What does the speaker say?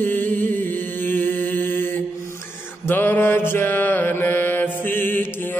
Daraja nafiki.